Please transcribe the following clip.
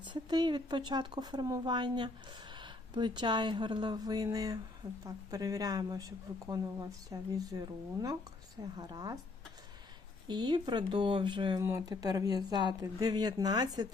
Від початку формування плеча і горловини. Так, перевіряємо, щоб виконувався візерунок, все гаразд. І продовжуємо тепер в'язати 19.